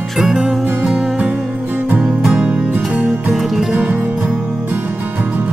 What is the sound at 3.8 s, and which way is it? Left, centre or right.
Music, right.